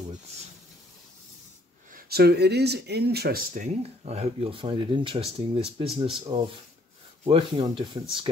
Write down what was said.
So it is interesting, I hope you'll find it interesting, this business of working on different scales.